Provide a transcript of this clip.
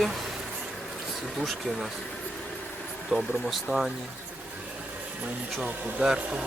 Сидушки у нас в доброму стані, немає нічого подертого.